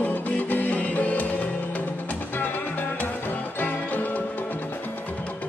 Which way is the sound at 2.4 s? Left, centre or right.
Left.